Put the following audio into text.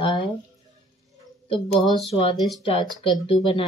है। तो बहुत स्वादिष्ट आज कद्दू बना।